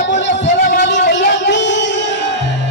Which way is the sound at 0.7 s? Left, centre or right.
Left.